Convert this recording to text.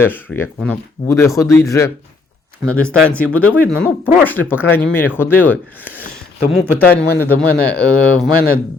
Теж, як воно буде ходити вже на дистанції, буде видно. Ну, прошлі, по крайней мере, ходили. Тому питань в мене.